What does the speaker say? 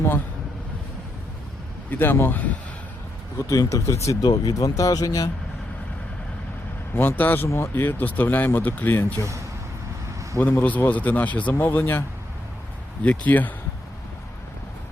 Йдемо, готуємо тракторці до відвантаження, вантажимо і доставляємо до клієнтів. Будемо розвозити наші замовлення, які